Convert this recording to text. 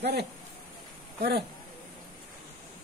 ಬರ್ರಿ ಬರ್ರಿ.